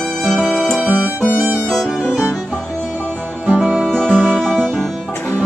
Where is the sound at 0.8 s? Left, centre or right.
Right.